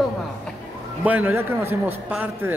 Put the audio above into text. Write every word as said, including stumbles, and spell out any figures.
Bueno, ya conocimos parte de